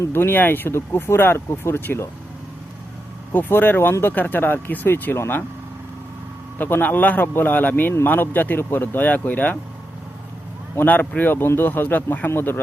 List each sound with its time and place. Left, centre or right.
0.1 s speech: left
3.3 s speech: left
6.6 s speech: left
10.8 s speech: left